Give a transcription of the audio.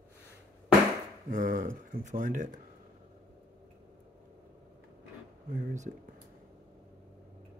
If I can find it. Where is it?